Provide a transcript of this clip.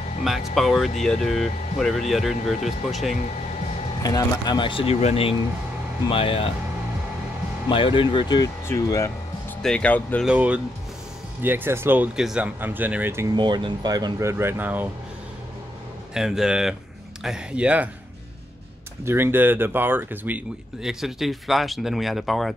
Max power the other, whatever the other inverter is pushing, and I'm actually running my other inverter to take out the load, the excess load, because I'm generating more than 500 right now. And yeah, during the power, because we electricity flash and then we had a power.